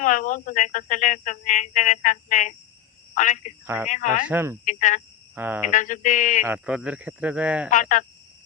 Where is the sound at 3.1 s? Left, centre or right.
Left.